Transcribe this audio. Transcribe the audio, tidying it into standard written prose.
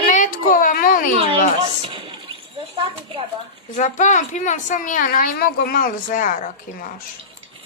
Metkova, molim vas. Za šta ti treba? Za pump imam samo jedan, a i mogo malo za jarak imaš.